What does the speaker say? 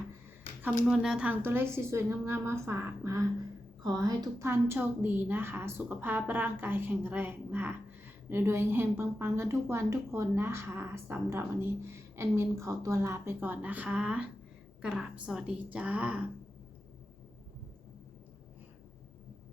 คำนวณแนวทางตัวเลขสวยๆงามๆมาฝากนะคะขอให้ทุกท่านโชคดีนะคะ สุขภาพร่างกายแข็งแรงนะคะ รวยๆเฮงๆปังๆกันทุกวันทุกคนนะคะสำหรับวันนี้แอดมินขอตัวลาไปก่อนนะคะ กราบสวัสดีจ้า